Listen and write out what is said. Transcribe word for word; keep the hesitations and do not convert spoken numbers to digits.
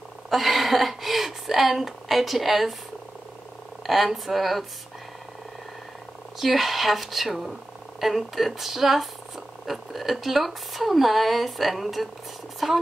And A T S Ansels, you have to. And it's just, it, it looks so nice and it sounds